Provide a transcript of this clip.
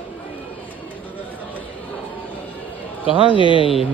कहाँ गए हैं ये?